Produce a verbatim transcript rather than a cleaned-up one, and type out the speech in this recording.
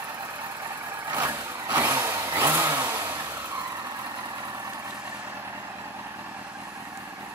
(no speech)